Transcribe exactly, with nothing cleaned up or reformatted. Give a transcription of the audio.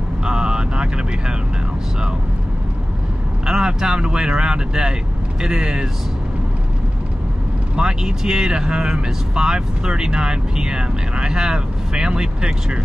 Uh, not gonna be home now, so I don't have time to wait around today. It is, my E T A to home is five thirty-nine P M and I have family pictures.